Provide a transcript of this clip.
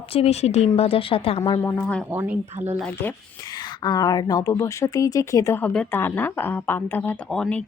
সবচেয়ে বেশি ডিম ভাজার সাথে আমার মনে হয় অনেক ভালো লাগে। আর নববর্ষতেই যে খেতে হবে তা না, পান্তা ভাত অনেক।